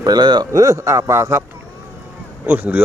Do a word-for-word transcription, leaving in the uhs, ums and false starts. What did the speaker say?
ไปแล้วเอออ้าปากครับ โอ้ยเหลือ